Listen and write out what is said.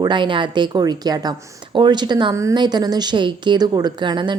കൂടെ അതിനകത്തേക്ക് ഒഴിക്കുക കേട്ടോ. ഒഴിച്ചിട്ട് നന്നായി തന്നെ ഒന്ന് ഷെയ്ക്ക് ചെയ്ത് കൊടുക്കുകയാണ്.